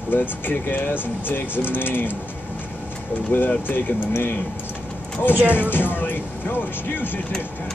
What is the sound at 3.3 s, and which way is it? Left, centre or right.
Speech, left.